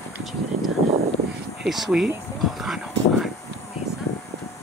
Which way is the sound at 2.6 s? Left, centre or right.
Centre.